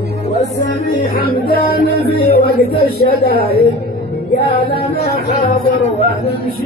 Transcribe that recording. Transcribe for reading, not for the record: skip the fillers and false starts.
والسمي حمدان في وقت الشدايد قال أنا حاضر ونمشي.